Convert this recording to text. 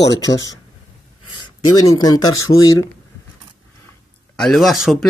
Corchos deben intentar subir al vaso.